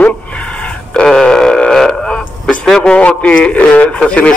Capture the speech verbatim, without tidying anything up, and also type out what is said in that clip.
Ε, πιστεύω ότι ε, θα συνεχίσουμε.